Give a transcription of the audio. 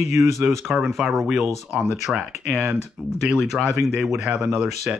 Use those carbon fiber wheels on the track, and daily driving, they would have another set.